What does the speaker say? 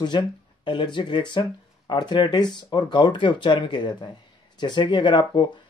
सूजन, allergic reaction, arthritis और gout के उपचार में किया जाता है। जैसे कि अगर आपको